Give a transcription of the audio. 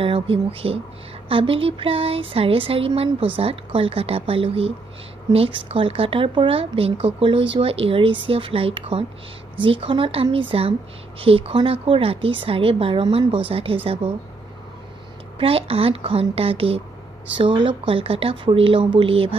অভিমুখে। আবেলি প্ৰায় 4:30মান বজাত কলকাতা পালোহি। নেক্সট কলকাতাৰ পৰা বেংককলৈ যোৱা এয়াৰ এছিয়া ফ্লাইটখন যিখনত আমি যাম, সেইখন আকৌ ৰাতি 12:30মান বজাতহে যাব। প্ৰায় 8 ঘণ্টা গেপ। চ' অলপ কলকাতা ফুৰি লওঁ বুলিয়ে।